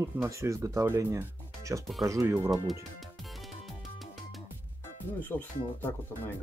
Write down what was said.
На все изготовление. Сейчас покажу ее в работе. Ну и, собственно, вот так вот она и.